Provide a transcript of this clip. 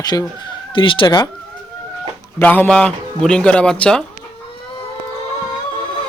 130 টাকা। ব্রাহ্মা বোর্ডিং করা বাচ্চা।